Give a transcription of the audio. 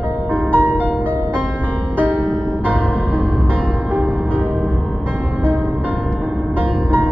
(no speech)